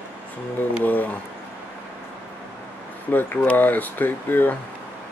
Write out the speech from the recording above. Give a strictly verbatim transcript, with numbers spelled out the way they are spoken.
Some little uh, reflectorized tape there.